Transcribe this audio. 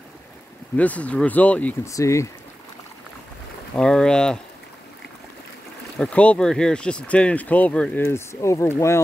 And this is the result. You can see our culvert here, it's just a 10-inch culvert, is overwhelmed.